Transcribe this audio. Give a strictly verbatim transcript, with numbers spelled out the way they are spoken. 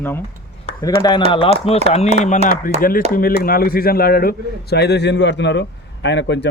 ఎందుకంటే ఆయన last most అన్ని మన journalist premier league నాలుగు సీజన్లు ఆడాడు. సో ఐదో సీజన్ కూడా ఆడుతున్నారు ఆయన కొంచెం.